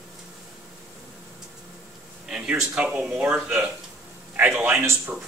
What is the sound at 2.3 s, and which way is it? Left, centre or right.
Speech, centre.